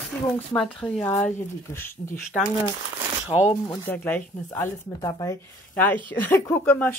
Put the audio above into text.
Befestigungsmaterial, hier die Stange, Schrauben und dergleichen ist alles mit dabei. Ja, ich gucke immer.